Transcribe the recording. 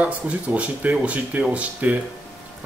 少しずつ押して押して押して。